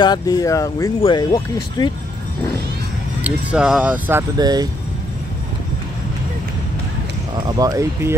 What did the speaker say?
At the Nguyen Hue Walking Street. It's Saturday, about 8 p.m.